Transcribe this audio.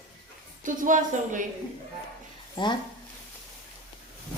तूच वाचवलंय. हा.